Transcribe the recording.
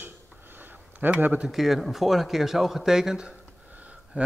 We hebben het een vorige keer zo getekend.